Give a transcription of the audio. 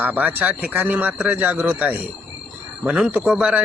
बाबाच्या ठिकाणी मात्र जागृत आहे. म्हणून तुकोबाराय.